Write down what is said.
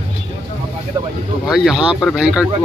तो भाई यहाँ पर भयंकर।